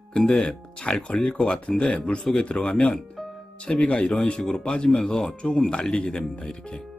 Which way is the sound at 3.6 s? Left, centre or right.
Left.